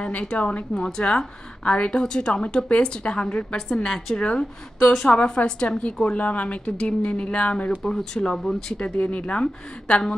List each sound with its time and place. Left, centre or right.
0.0 s a woman's voice: left
7.8 s speech: centre
8.7 s a woman's voice: left